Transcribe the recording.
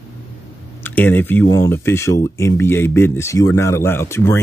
And if you own official NBA business, you are not allowed to bring